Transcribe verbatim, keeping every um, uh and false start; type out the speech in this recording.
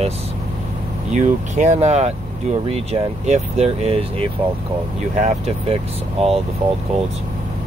You cannot do a regen if there is a fault code. You have to fix all the fault codes.